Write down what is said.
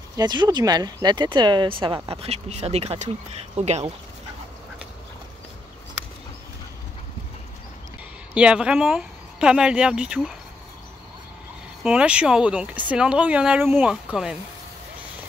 Il a toujours du mal. La tête, ça va. Après, je peux lui faire des gratouilles au garrot. Il y a vraiment pas mal d'herbe du tout. Bon, là, je suis en haut, donc c'est l'endroit où il y en a le moins quand même.